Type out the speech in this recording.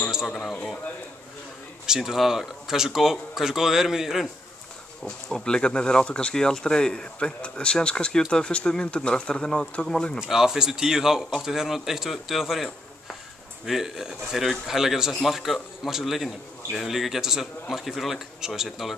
Með strákana og sýndum það hversu góð við erum í raun. Og Blikarnir, þeir áttu kannski aldrei beint séns kannski út af fyrstu mínúturnar eftir að þeir náðu tökum á leiknum. Já, fyrstu 10 þá áttu þeir nú eitt dauðafæri. Þeir eru hæglega getað sett mark í leikinn, en við hefum líka getað sett mark í fyrra leik, svo í seinni hálfleik.